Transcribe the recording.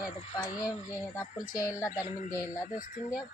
ఏం చేయదు, అప్పులు చేయాల, దాని మీద వేయాల, అది వస్తుంది.